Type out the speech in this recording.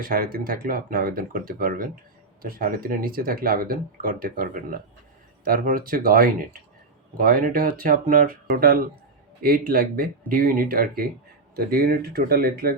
3.5 থাকলেও আপনি আবেদন করতে পারবেন। তো 3.5-এর নিচে থাকলে আবেদন করতে পারবেন না। তারপর হচ্ছে গ ইউনিট। গ ইউনিটে হচ্ছে আপনার টোটাল 8 লাগবে, ডি ইউনিট আর কি। তো ডি ইউনিটে টোটাল 8 লাগবে।